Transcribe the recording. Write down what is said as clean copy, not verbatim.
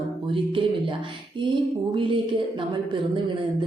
ഒരിക്കലുമില്ല. ഈ ഭൂമിയിലേക്ക് നമ്മൾ പിറന്നു വീണത്.